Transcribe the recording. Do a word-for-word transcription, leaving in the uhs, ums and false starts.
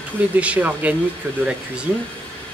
Tous les déchets organiques de la cuisine.